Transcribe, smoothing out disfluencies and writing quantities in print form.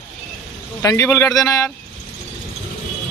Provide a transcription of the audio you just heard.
टंकी फुल कर देना यार।